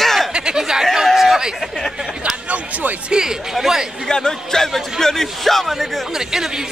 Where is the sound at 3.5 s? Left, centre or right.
Centre.